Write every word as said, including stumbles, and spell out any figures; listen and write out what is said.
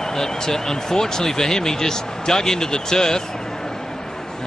That uh, unfortunately for him, he just dug into the turf.